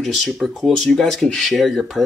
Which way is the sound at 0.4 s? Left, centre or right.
Centre.